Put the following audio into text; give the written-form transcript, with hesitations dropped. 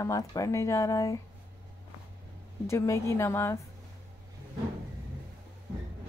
नमाज़ पढ़ने जा रहा है, जुम्मे की नमाज़।